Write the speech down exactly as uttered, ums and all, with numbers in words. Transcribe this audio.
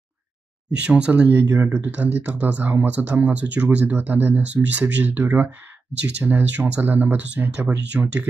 ཤོང ཚ ལ ཡེ རྒྱུ ར འགྲོ དུས ད འདི ཏག ཏག ཟ ཧག མ ཚོ ཐམ ང ཚོ བཅུ དགུ ཟེར འདུག ད འདི ནས སུམ ཅུ སོ བཞི ཟེར འདུག རེད བ། གཅིག བྱས ན ཤོང ཚད ལ རྣམ པ དེ ཚོ ཡང ཁྱད པར རེ བྱུང འགྲིག གི།